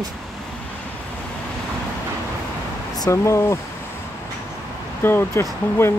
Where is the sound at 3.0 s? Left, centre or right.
Left.